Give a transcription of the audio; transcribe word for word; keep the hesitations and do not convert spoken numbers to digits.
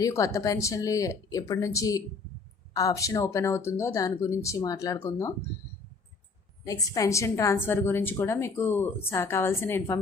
కొత్త పెన్షన్లు ఎప్పటి నుంచి ఆప్షన్ ఓపెన్ అవుతుందో దాని గురించి మాట్లాడుకుందాం. Next pension transfer గురించి కూడా మీకు కావాల్సిన ఇన్ఫర్మేషన్.